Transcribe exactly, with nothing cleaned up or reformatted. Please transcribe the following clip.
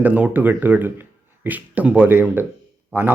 നോട്ടുകെട്ടുകൾ ഇഷ്ടം പോലെയുണ്ട്. അനാ.